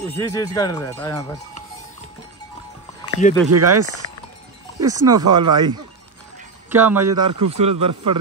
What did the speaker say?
इसी चीज़ का डर रहता है यहाँ पर। ये देखिए गाइस स्नोफॉल भाई, क्या मज़ेदार खूबसूरत बर्फ पड़।